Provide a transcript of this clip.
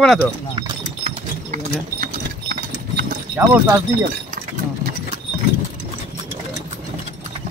না তো? যাবো, কাজ দিয়ে যাবো।